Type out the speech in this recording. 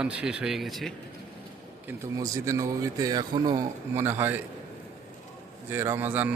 শেষ হয়ে গেছে, কিন্তু মসজিদে নববীতে এখনও মনে হয় যে রমাজান।